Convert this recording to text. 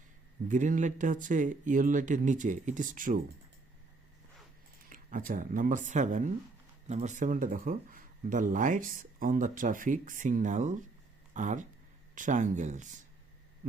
Green লাইটটা হচ্ছে yellow লাইটের নিচে। It is true. আচ্ছা, নাম্বার 7, নাম্বার 7টা দেখো। The lights on the traffic signal are triangles.